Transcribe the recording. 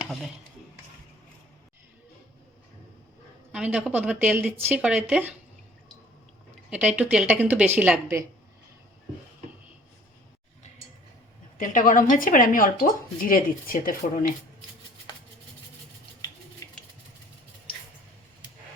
হবে। আমি দেখো প্রথমে তেল দিচ্ছি কড়াইতে। এটা একটু তেলটা কিন্তু বেশি লাগবে। তেলটা গরম হয়েছে, এবার আমি অল্প জিরে দিচ্ছি এতে ফোড়নে।